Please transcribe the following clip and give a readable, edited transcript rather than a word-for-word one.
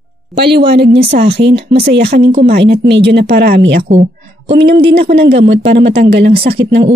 Paliwanag niya sa akin, masaya kaming kumain at medyo naparami ako. Uminom din ako ng gamot para matanggal ang sakit ng